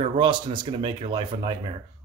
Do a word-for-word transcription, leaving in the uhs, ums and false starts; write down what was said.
Rust and it's gonna make your life a nightmare.